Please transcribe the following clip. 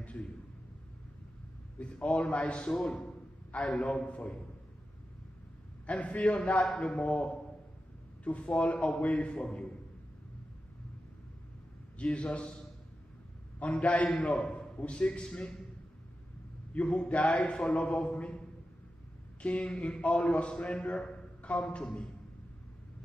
To you. With all my soul I long for you, and fear not no more to fall away from you. Jesus, undying love, who seeks me, you who died for love of me, King in all your splendor, come to me.